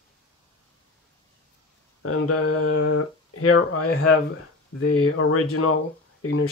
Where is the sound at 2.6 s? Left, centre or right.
Left.